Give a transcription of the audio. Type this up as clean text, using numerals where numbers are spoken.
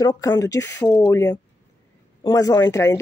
Trocando de folha. Umas vão entrar em